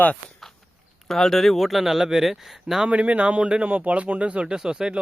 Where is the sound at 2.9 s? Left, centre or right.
Right.